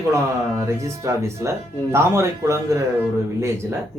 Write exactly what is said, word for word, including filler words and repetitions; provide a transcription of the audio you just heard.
குளம் ரெஜிஸ்டர் ஆஃபீஸில் ம். தாமரை குளங்கிற ஒரு வில்லேஜில்.